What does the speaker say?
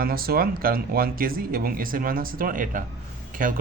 হচ্ছে 1, কারণ 1 কেজি, এবং এস এর মান হচ্ছে তোমার এটা। খেয়াল।